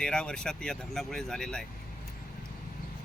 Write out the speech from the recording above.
13 वर्षात या धरणामुळे झालेला आहे.